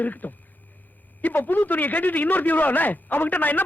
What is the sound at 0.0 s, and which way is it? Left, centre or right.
Speech, left.